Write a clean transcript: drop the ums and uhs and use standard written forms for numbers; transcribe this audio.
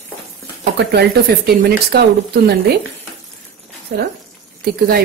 ఒక 12 to 15 మినిట్స్గా ఉడుకుతుందండి. సరే, థిక్గా.